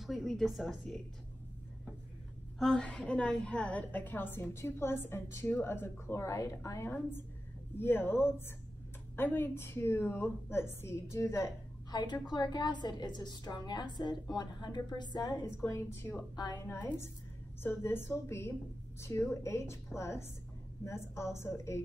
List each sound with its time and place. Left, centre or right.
0.0 s speech: centre
2.6 s a woman's voice: centre; by 6.8 s left
6.8 s a woman's voice: left
11.9 s a woman's voice: left
15.5 s a woman's voice: left